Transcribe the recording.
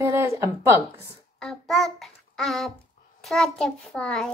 And bugs. A bug, a butterfly.